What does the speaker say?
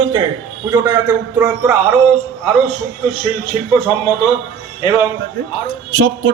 পুজোটা যাতে উত্তরোত্তর আরও আরও শিল্পসম্মত এবং আরও সব।